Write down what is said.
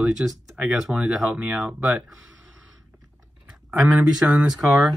They just, I guess, wanted to help me out. But I'm going to be showing this car.